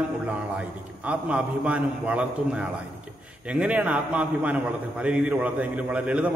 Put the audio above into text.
ഉള്ള ആളായിരിക്കും, ആത്മാഭിമാനം വളർത്തുന്ന ആളായിരിക്കും. എങ്ങനെയാണ് ആത്മാഭിമാനം വളർത്തുക? പല രീതിയിൽ വളർത്തുമെങ്കിലും വളരെ ലളിതമായ.